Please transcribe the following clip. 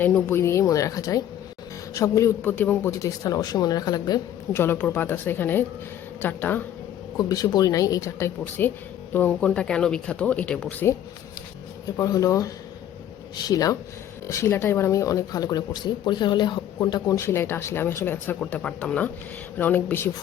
90 দিয়েই মনে রাখা যায়। সবগুলি উৎপত্তি এবং পতিত স্থান অবশ্যই মনে রাখা লাগবে। জলপ্রপাত আছে এখানে চারটা, খুব বেশি পড়ি নাই, এই চারটাই পড়ছি, এবং কোনটা কেন বিখ্যাত এটাই পড়ছি। এরপর হলো শিলা। শিলাটা এবার আমি অনেক ভালো করে পড়ছি। পরীক্ষা হলে কোনটা কোন শিলা এটা আসলে আমি আসলে অ্যান্সার করতে পারতাম না, মানে অনেক বেশি।